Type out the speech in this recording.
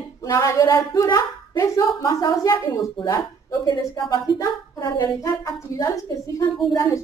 Una mayor altura, peso, masa ósea y muscular, lo que les capacita para realizar actividades que exijan un gran